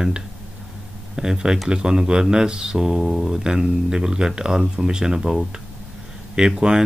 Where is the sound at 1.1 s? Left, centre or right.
Centre.